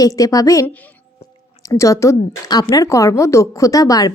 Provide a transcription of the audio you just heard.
দেখতে পাবেন যত আপনার কর্মদক্ষতা বাড়বে।